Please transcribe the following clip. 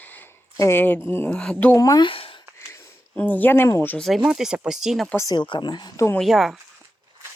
Дома я не можу займатися постійно посилками, тому я